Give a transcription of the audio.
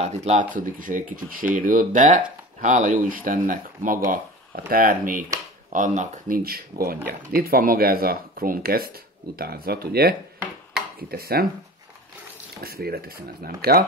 Hát itt látszódik is, hogy egy kicsit sérült, de hála jó Istennek maga a termék, annak nincs gondja. Itt van maga ez a Chromecast utánzat, ugye? Kiteszem. Ezt félreteszem, ez nem kell.